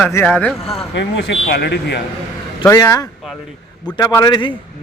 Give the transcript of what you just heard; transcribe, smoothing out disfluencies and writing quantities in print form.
નથી આ ભાઈ, હું છે પાલડીથી આવ્યો. ચોઈ આ? પાલડી. બુટ્ટા પાલડીથી.